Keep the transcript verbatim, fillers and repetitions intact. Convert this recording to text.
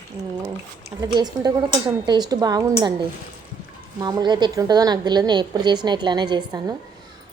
అట్లా చేసుకుంటే కూడా కొంచెం టేస్ట్ బాగుందండి. మామూలుగా అయితే ఎట్లుంటుందో నాకు తెలియదు, నేను ఎప్పుడు చేసినా ఇట్లానే చేస్తాను.